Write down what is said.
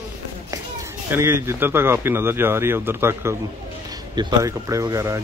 यानी कि जिधर तक आपकी नज़र जा रही है उधर तक ये सारे कपड़े वगैरह हैं।